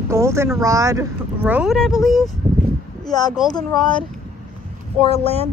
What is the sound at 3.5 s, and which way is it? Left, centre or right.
Speech, centre.